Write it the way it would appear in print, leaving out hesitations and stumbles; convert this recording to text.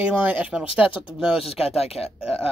A-line, etched metal stats up the nose. It's got die-cut.